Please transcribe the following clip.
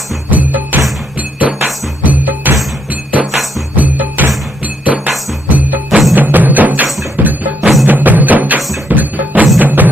(no speech)